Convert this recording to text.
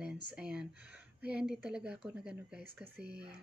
Ayan. Kaya hindi talaga ako nagano guys kasi.